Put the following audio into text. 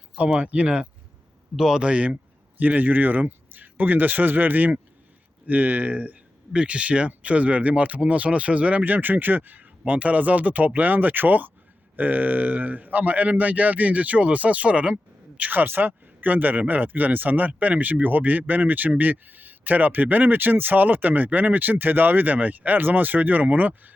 Ama yine doğadayım, yine yürüyorum. Bugün de söz verdiğim bir kişiye söz verdiğim, artık bundan sonra söz veremeyeceğim çünkü mantar azaldı, toplayan da çok. Ama elimden geldiğince şey olursa sorarım, çıkarsa gönderirim. Evet güzel insanlar, benim için bir hobi, benim için bir terapi, benim için sağlık demek, benim için tedavi demek. Her zaman söylüyorum bunu.